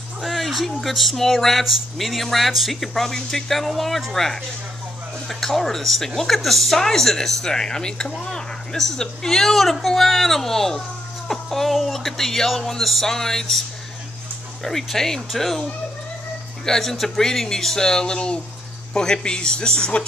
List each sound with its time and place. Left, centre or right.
0.2 s speech: centre